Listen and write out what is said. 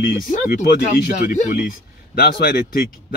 Police. Report the issue to the police. That's why they take.